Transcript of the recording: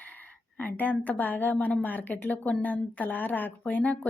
అంటే అంత బాగా మనం మార్కెట్లో కొన్నంతలా రాకపోయినా.